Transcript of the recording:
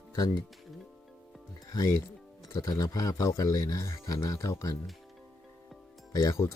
ท่าน ให้สถานภาพเท่ากันเลยนะ ฐานะเท่ากัน พญาครุฑ